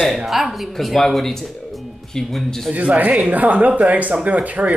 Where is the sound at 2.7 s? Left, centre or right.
Right.